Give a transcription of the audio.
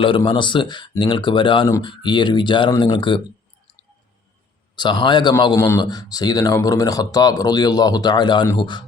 ഒരു മനസ്സ് നിങ്ങൾക്ക് വരാനും ഈ ഒരു വിചാരം നിങ്ങൾക്ക് സഹായകമാകുമെന്ന് സയ്യിദന ഉമർ ബിൻ ഖത്താബ് റളിയല്ലാഹു തആല അൻഹു.